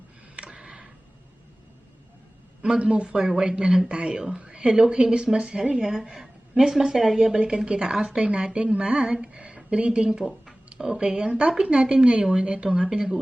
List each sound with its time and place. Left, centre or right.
0.3 s a sound: right
2.6 s a woman's voice: centre
7.3 s speech: centre